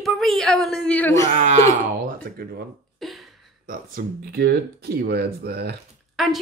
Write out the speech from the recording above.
Burrito illusion. Wow, that's a good one. That's some good keywords there. And